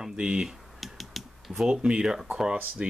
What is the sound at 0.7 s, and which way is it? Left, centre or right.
Typing, centre.